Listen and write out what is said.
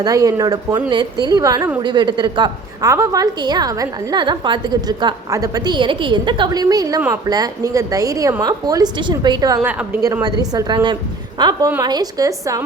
அதான் என்னோட பொண்ணு தெளிவான முடிவு எடுத்திருக்கா. அவள் வாழ்க்கையை அவன் நல்லா தான் பார்த்துக்கிட்டு இருக்கா. அதை பற்றி எனக்கு எந்த கவலையுமே இல்லை மாப்பிள்ள, நீங்கள் தைரியமாக போலீஸ் ஸ்டேஷன் போயிட்டு வாங்க அப்படிங்கிற மாதிரி சொல்கிறாங்க. அப்போது மகேஷ்க்கு.